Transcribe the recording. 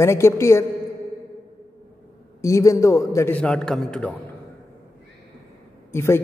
When I kept here, even though that is not coming to down. If I